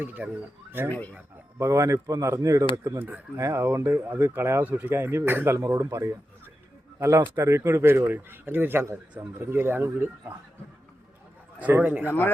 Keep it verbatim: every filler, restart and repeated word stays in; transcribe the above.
ഭഗവാൻ ഇപ്പം നിറഞ്ഞു ഇവിടെ നിൽക്കുന്നുണ്ട്. ഏഹ് അതുകൊണ്ട് അത് കളയാതെ സൂക്ഷിക്കാൻ ഇനി വരും തലമുറയോടും പറയുക. നല്ല നമസ്കാരം. ഒരിക്കലും പേര് പറയും. എന്റെ പേര് ചന്ദ്രൻ. ചന്ദ്രൻ. പെഞ്ചോലിയാണ് വീട്. ശരി. നമ്മൾ.